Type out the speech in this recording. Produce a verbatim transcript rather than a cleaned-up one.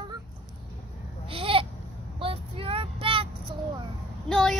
Hit with your back door. No.